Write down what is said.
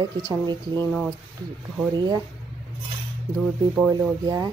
Kitchen भी clean हो रही है, दूध भी बॉईल हो गया है।